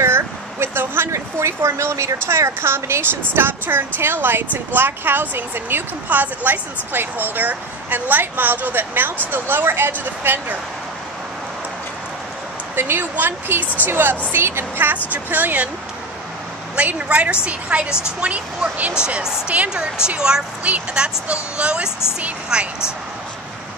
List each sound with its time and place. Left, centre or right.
0.0 s a sound: right
2.2 s a woman's voice: right
12.7 s a woman's voice: right
16.7 s speech: right